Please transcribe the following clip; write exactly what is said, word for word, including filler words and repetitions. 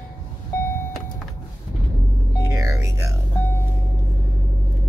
Here we go.